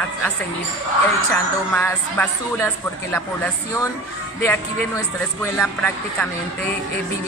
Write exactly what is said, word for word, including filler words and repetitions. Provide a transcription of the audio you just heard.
A seguir echando más basuras porque la población de aquí de nuestra escuela prácticamente eh, vive.